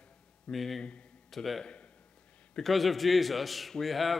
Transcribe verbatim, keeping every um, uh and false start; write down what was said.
meaning today. Because of Jesus, we have